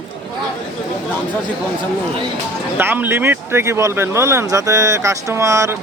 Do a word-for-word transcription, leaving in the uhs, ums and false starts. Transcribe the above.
দাম লিমিট কি বলবেন, বলেন যাতে কাস্টমার।